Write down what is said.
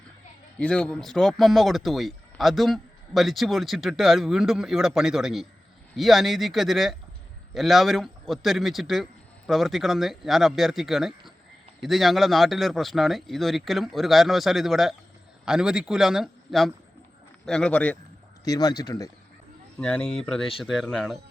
ഇത് stop memo കൊടുത്തുപോയി. അതും വലിച്ചു പൊളിച്ചിട്ടിട്ട് അത് വീണ്ടും ഇവിടെ പണി തുടങ്ങി. ഈ അനീതിക്കെതിരെ എല്ലാവരും ഒത്തൊരുമിച്ചിട്ട് പ്രവർത്തിക്കണമെന്ന് ഞാൻ അഭ്യർത്ഥിക്കുകയാണ്. ഇത് ഞങ്ങളെ നാട്ടിലൊരു പ്രശ്നമാണ്. ഇതൊരിക്കലും ഒരു കാരണവശാലും ഇതിവിടെ അനുവദിക്കൂലെന്നും ഞങ്ങൾ തീരുമാനിച്ചിട്ടുണ്ട്. ഞാൻ ഈ പ്രദേശത്തുകാരനാണ്.